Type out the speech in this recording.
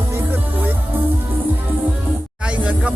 นี้ขึ้นปุ๋ย จ่ายเงินครับ